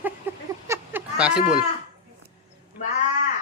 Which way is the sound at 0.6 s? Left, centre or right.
Centre.